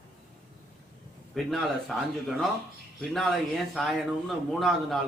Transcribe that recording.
பின்னால சாஞ்சுக்கணும். பின்னால ஏன் சாயணும்னு மூணாவது நாள்.